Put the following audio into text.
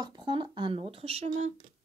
Prendre un autre chemin.